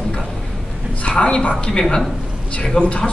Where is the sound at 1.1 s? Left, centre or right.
Centre.